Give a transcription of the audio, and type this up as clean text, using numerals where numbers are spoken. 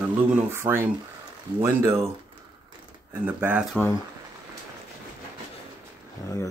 Aluminum frame window in the bathroom. I got